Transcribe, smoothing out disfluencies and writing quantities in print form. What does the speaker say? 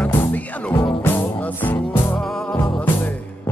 Dienu balta solati.